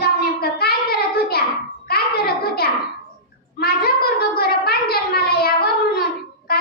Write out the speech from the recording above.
नेमकं काय करत होत्या, काय करत होत्या? माझं पोरगं गोरपान जन्माला यावं म्हणून.